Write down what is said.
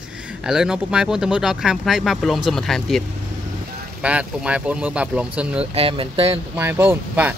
ឥឡូវនាំពុកម៉ែបងប្អូនទៅមើលដល់ខាងផ្នែកបាទប្រឡំសិនបន្ថែមទៀត។ បាទពុកម៉ែបងប្អូនមើលបាទប្រឡំសិនលើអែមមែនទែនពុកម៉ែបងប្អូនបាទ។